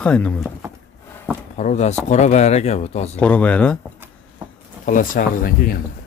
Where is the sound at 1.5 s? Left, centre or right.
Left.